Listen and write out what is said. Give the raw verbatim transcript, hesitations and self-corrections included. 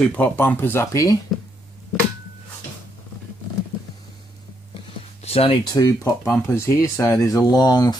Two pot bumpers up here. There's only two pot bumpers here, so there's a long